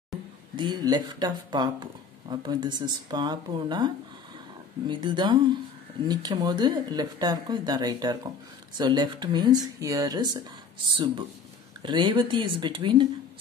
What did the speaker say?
The left of Papu. அப்போ this is பாப்புனா இதுதான் நிற்கும் போது லெஃப்டாக இருக்கும், இதுதான் ரைட்டாக இருக்கும். So left means here is Subbu. Revathi is between.